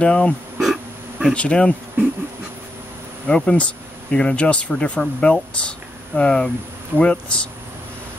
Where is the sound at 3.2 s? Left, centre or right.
Centre.